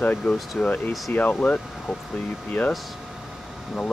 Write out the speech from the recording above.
Side goes to a AC outlet, hopefully UPS. And the